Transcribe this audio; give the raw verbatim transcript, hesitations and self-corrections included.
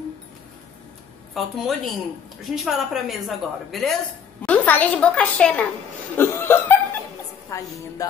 Falta um molhinho. A gente vai lá pra mesa agora, beleza? Hum, falei de boca cheia mesmo. A mesa tá linda.